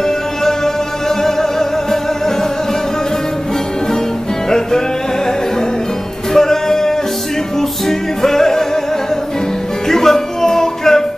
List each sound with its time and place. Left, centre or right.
0.0 s music: centre
4.5 s music: centre
6.3 s music: centre
8.2 s music: centre
9.8 s music: centre